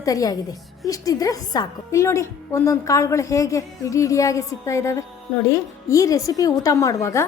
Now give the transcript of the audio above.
ತರಿಯಾಗಿದೆ. ಇಷ್ಟಿದ್ರೆ ಸಾಕು. ಇಲ್ಲಿ ನೋಡಿ, ಒಂದೊಂದು ಕಾಳುಗಳು ಹೇಗೆ ಇಡೀ ಇಡಿಯಾಗಿ ಸಿಗ್ತಾ ಇದ್ದಾವೆ ನೋಡಿ. ಈ ರೆಸಿಪಿ ಊಟ ಮಾಡುವಾಗ.